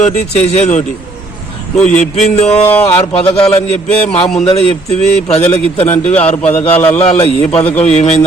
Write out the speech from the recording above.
ఒకటి చేసేది ఒకటి. నువ్వు చెప్పిందో 6 పథకాలు అని చెప్పి మా ముందరే చెప్తివి, ప్రజలకు ఇస్తానంటివి. 6 పథకాలల్లో అలా ఏ పథకం ఏమైంది?